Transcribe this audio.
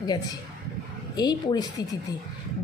গেছে। এই পরিস্থিতিতে।